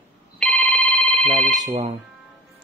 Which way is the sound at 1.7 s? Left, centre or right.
Right.